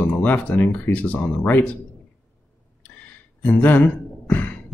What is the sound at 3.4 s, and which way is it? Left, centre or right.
Speech, left.